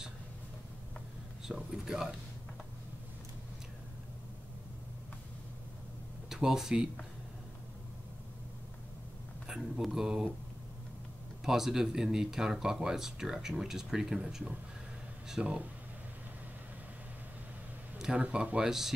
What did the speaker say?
So we've got 12 feet, and we'll go positive in the counterclockwise direction, which is pretty conventional. So counterclockwise,